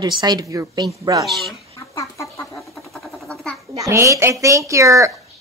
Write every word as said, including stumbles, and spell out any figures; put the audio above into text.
Other side of your paintbrush. Yeah. Tap, tap, tap, tap, tap, tap, tap, tap, tap, tap. Nate, I think your